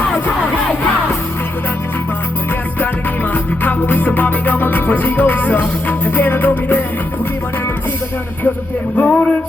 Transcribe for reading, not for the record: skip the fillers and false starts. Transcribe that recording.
뛰고 다니지만 계속 달리기만 하고 있어. 맘이 너무 깊어지고 있어. 내게 고민해. 보기만 해도 티가 나는 표정 때문에. 모른.